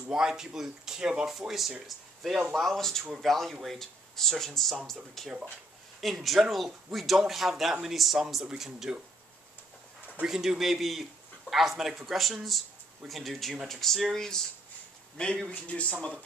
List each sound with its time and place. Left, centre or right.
0.1 s speech: centre
1.9 s a man's voice: centre
10.2 s a man's voice: centre; by 15.9 s left